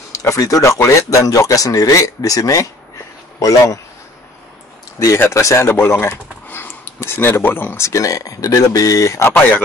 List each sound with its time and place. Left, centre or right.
0.1 s speech: left
4.9 s speech: left
9.3 s speech: left